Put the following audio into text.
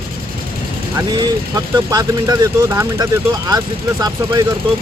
आणि फक्त 5 मिनिटात येतो, 10 मिनिटात येतो. आज तिथलं साफसफाई करतो.